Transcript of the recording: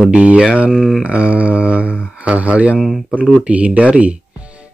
Kemudian hal-hal yang perlu dihindari.